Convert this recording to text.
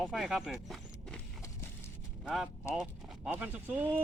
าไฟครับเนี่ย ครับเผามันสุกๆ